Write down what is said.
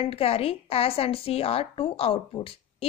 And carry, S and C are two outputs.